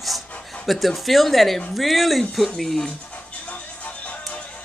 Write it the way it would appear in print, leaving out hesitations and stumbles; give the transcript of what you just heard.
But the film that it really put me